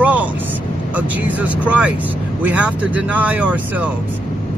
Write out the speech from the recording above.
Cross of Jesus Christ. We have to deny ourselves.